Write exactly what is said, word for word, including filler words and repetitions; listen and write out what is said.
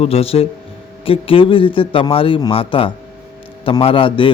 જ હશે કે કેવી રીતે તમારી માતા, તમારા દેવ.